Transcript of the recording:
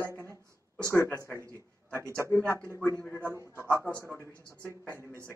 Icon है उसको भी प्रेस कर लीजिए, ताकि जब भी मैं आपके लिए कोई नई वीडियो डालूँ तो आपका उसका नोटिफिकेशन सबसे पहले मिल सके।